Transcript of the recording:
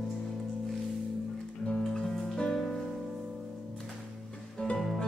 (no speech)